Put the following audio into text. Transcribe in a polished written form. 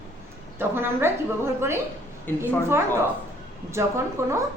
তখন আমরা কি ব্যবহার করি? In front of. যখন কোনো